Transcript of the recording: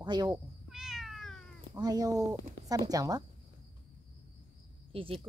おはよう。おはよう。サビちゃんは？キジ。